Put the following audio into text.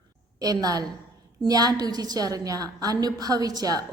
എന്നാൽ ഞാൻ രുചിച്ചറിഞ്ഞ, അനുഭവിച്ച.